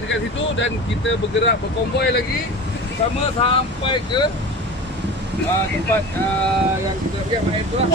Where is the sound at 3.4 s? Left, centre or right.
Centre.